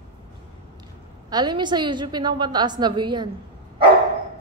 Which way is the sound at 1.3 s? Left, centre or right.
Centre.